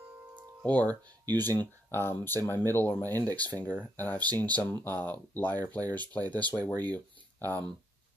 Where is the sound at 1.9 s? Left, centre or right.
Left.